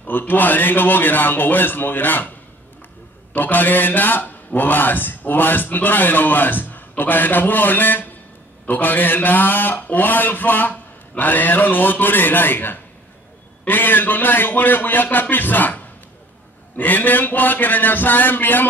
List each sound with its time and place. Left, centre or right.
0.0 s a man's voice: left
3.3 s a man's voice: left